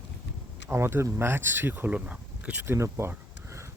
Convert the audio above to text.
আমাদের ম্যাচ ঠিক হলো না কিছুদিনের পর।